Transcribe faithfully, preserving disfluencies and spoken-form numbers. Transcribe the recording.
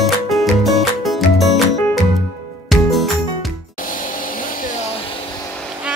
안녕하세요.